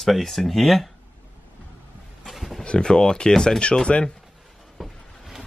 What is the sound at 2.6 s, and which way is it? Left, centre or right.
Speech, left.